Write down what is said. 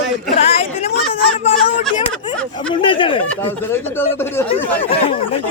പ്രായത്തിന് മൂന്നോളം കൂട്ടിയെടുത്ത്. മുണ്ടേച്ചേ.